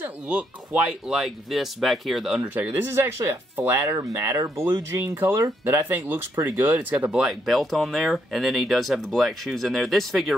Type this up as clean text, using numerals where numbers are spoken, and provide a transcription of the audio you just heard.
Doesn't look quite like this back here, the Undertaker. This is actually a flatter, matter blue jean color that I think looks pretty good. It's got the black belt on there, and then he does have the black shoes in there. This figure